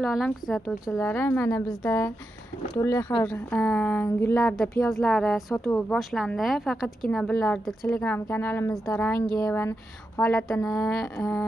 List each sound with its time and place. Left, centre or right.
0.0 s a woman's voice: centre